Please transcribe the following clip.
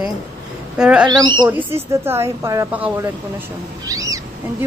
Pero alam ko, this is the time para pakawalan ko na siya. And